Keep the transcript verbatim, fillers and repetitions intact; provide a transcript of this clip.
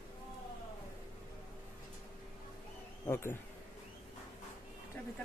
ওকে। এটার ভিতরে।